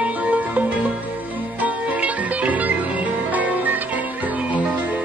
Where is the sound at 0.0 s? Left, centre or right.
Right.